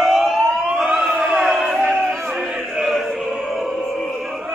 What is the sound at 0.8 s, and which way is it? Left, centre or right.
Siren, right.